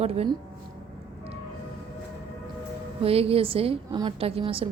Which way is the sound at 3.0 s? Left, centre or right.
Right.